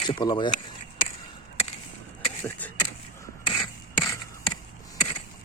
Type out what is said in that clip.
Çapalamaya. Evet.